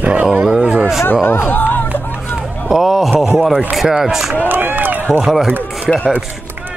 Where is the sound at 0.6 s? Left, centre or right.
Centre.